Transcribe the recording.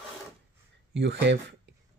You have